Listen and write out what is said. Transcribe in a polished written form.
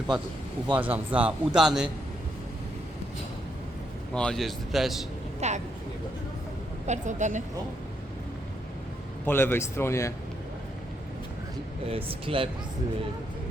Wypad uważam za udany. Mam nadzieję, że ty też. Tak. Bardzo udany. Po lewej stronie sklep z